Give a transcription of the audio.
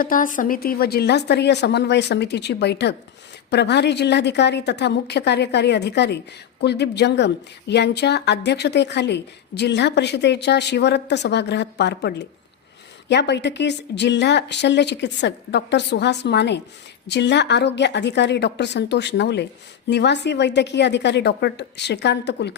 समिती व जिल्हास्तरीय समन्वय समितीची बैठक प्रभारी जिल्हाधिकारी तथा मुख्य कार्यकारी अधिकारी कुलदीप जंगम यांच्या अध्यक्षतेखाली जिल्हा परिषदेच्या शिवरत्न सभागृहात पार पडली. या बैठकीस जिल्हा शल्यचिकित्सक डॉक्टर सुहास माने, जिल्हा आरोग्य अधिकारी डॉक्टर संतोष नवले, निवासी वैद्यकीय अधिकारी डॉक्टर श्रीकांत कुलकर्णी.